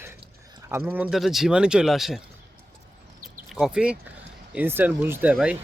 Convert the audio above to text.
আপনার মধ্যে একটা ঝিমানি চলে আসে। Coffee instant boost দেয় ভাই।